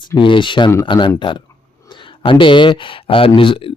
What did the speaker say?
అని అంటారు. అంటే.